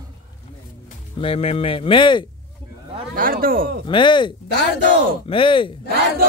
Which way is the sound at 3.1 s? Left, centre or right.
Right.